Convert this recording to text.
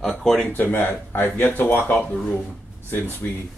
According to Matt, I've yet to walk out the room since we